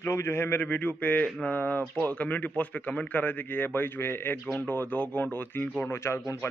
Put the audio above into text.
लोग जो है मेरे वीडियो पे कम्युनिटी पोस्ट पे कमेंट कर रहे थे कि ये भाई जो है 1 घंटो, 2 घंटो, 3 घंटो, 4 घंटो।